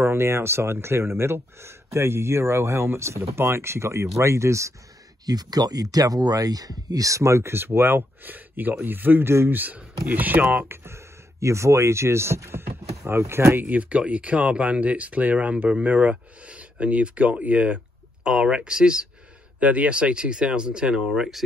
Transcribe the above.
On the outside and clear in the middle. They're your Euro helmets for the bikes. You've got your Raiders, you've got your Devil Ray, your Smoke as well. You got your Voodoos, your Shark, your Voyagers. Okay, you've got your Car Bandits, clear amber mirror, and you've got your RXs. They're the SA 2010 RXs.